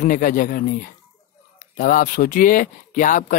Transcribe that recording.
का जगह नहीं है। तब आप सोचिए कि आपका।